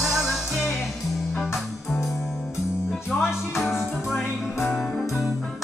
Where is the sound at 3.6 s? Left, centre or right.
Centre.